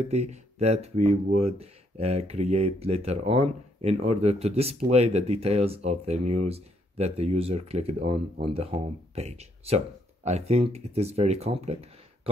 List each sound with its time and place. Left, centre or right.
0.0 s speech: right